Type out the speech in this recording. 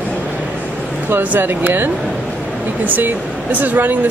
Close that again. You can see this is running the